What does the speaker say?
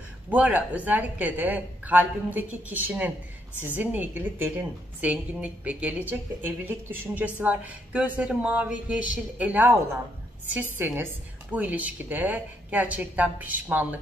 Bu ara özellikle de kalbimdeki kişinin sizinle ilgili derin zenginlik ve gelecek ve evlilik düşüncesi var. Gözleri mavi, yeşil, ela olan sizseniz bu ilişkide gerçekten pişmanlık.